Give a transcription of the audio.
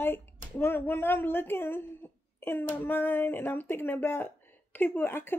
Like when I'm looking in my mind and I'm thinking about people I could.